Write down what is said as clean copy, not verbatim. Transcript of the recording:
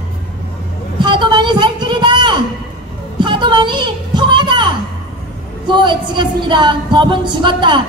타도만이 살 길이다! 타도만이 통하다! 구호 외치겠습니다. 법은 죽었다.